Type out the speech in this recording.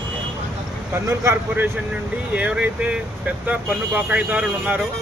Kurnool corporation నుండి ఎవరైతే పెద్ద పన్ను బకాయిదారులు ఉన్నారో.